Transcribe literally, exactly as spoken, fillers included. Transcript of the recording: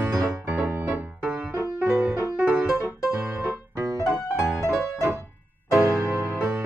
(no speech)